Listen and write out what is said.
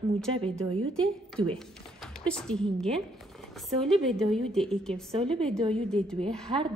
موجب دایود دوه. پشتی هینگه سالب دایود ایکه و سالب دایود دوه هر.